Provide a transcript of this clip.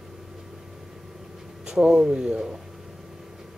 Tutorial.